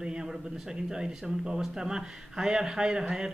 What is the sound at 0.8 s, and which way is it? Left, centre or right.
Speech, centre.